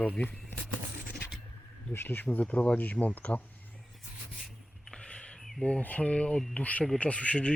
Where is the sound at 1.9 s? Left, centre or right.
Left.